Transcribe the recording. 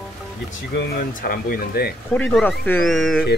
이게 지금은 잘 안 보이는데 코리도라스.